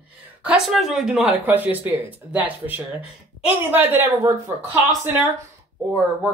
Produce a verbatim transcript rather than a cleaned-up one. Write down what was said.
Customers really do know how to crush your spirits, that's for sure. Anybody that ever worked for a call center or worked